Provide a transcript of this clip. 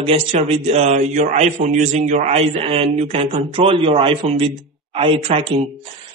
Gesture with your iPhone using your eyes, and you can control your iPhone with eye tracking.